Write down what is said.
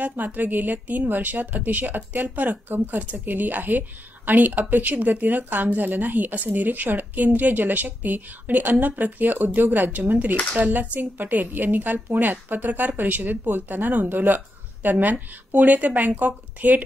मात्र गेल्या 3 वर्षात अतिशय अत्यल्प रक्कम खर्च केली आहे आणि अपेक्षित गतीनं काम झालं नाही, असं निरीक्षण केंद्रीय जलशक्ती आणि अन्न प्रक्रिया उद्योग राज्यमंत्री प्रल्हाद सिंग पटेल यांनी काल पुण्यात पत्रकार परिषदेत बोलताना नोंदवलं. दरम्यान, पुणे ते बँकॉक थेट.